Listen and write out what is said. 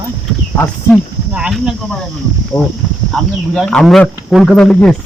আসছি। ও, আমরা কলকাতা থেকে।